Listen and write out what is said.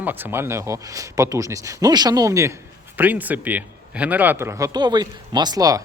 Максимальна його потужність. Ну і, шановні, в принципі, генератор готовий, масла.